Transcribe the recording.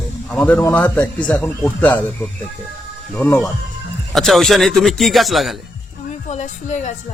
আমাদের মনে হয় প্র্যাকটিস এখন করতে হবে প্রত্যেককে। ধন্যবাদ। আচ্ছা ঐশানী, তুমি কি গাছ লাগালে? আমি পলাশ ফুলের গাছ।